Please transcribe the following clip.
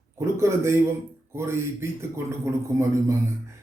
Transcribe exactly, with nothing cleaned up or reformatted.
கொடுக்குற தெய்வம் கூரையை பீத்து கொண்டு கொடுக்கும் அப்படிம்பாங்க.